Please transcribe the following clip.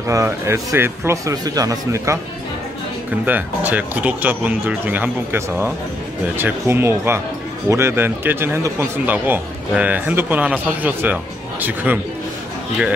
제가 S8 플러스를 쓰지 않았습니까? 근데 제 구독자분들 중에 한 분께서 제 고모가 오래된 깨진 핸드폰 쓴다고 핸드폰 하나 사주셨어요. 지금 이게.